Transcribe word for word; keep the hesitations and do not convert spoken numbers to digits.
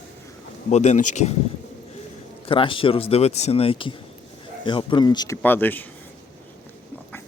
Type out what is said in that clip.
Будиночки. Краще роздивитися, на які його промінчики падають.